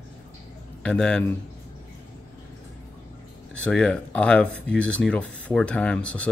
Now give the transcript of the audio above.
And then, so yeah, I'll have used this needle 4 times. So